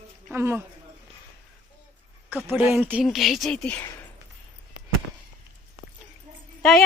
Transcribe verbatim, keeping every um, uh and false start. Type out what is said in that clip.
मग कपडे आणि तीन घ्यायचे ती. ताई.